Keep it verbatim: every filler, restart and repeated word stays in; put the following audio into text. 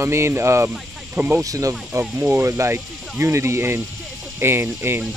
I mean, um, promotion of, of more like unity and and and.